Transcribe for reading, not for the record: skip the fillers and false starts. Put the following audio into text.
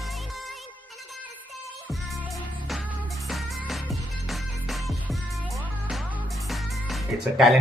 It's a talent.